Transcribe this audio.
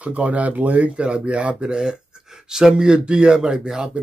Click on that link, and I'd be happy to send me a DM, and I'd be happy